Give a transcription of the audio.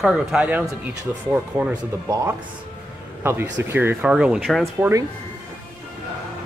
Cargo tie downs at each of the four corners of the box help you secure your cargo when transporting.